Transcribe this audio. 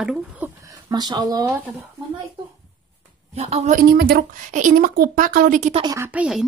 Aduh, Masya Allah, mana itu? Ya Allah, ini mah jeruk. Ini mah kupa kalau di kita. Apa ya ini?